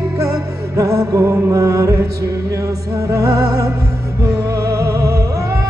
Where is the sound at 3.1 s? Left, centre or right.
Right.